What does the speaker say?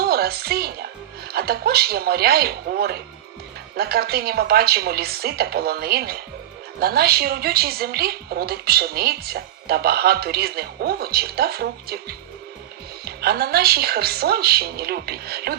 Синя, а також є моря і гори. На картині ми бачимо ліси та полонини. На нашій родючій землі родить пшениця та багато різних овочів та фруктів. А на нашій Херсонщині, любі, люди.